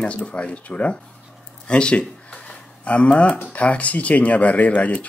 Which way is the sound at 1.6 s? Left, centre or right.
Left.